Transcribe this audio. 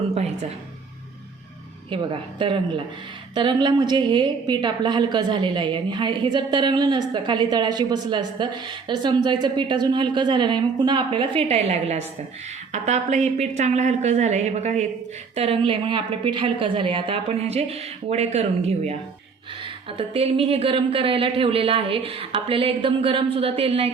पाहायचा. हे बघा, तरंगला. तरंगला म्हणजे हे पीठ आपलं हलकं झालेलं आहे. आणि हे जर तरंगलं नसतं, खाली तळाशी बसलं असतं, तर समजायचं पीठ अजून हलकं झालं नाही, मग पुन्हा आपल्याला फेटायला लागलं असतं. आता आपलं हे पीठ चांगलं हलकं झालं आहे. हे बघा, हे तरंगलं आहे म्हणजे आपलं पीठ हलकं झालं आहे. आता आपण ह्याचे वडे करून घेऊया. आता तेल मी हे गरम करायला ठेवलेलं आहे. आपल्याला एकदम गरमसुद्धा तेल नाही.